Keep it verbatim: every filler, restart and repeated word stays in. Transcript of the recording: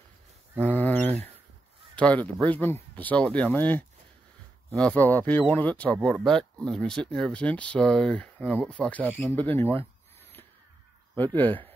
Uh, towed it to Brisbane to sell it down there. Another fellow up here wanted it, so I brought it back, and it's been sitting here ever since. So I don't know what the fuck's happening, but anyway. But yeah.